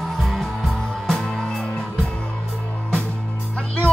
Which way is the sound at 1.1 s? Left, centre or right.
Centre.